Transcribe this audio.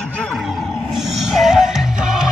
Deus.